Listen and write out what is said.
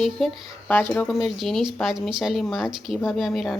দেখেন 5 রকমের জিনিস, 5 মিশালি মাছ কীভাবে আমি রান্না।